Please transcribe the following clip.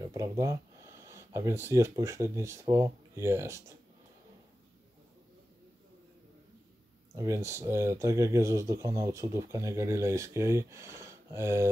Prawda? A więc jest pośrednictwo? Jest. A więc tak jak Jezus dokonał cudu w Kanie Galilejskiej,